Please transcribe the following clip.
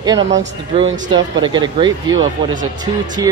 In amongst the brewing stuff, but I get a great view of what is a two-tier